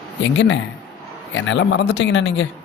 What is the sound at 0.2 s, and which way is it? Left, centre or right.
Speech, left.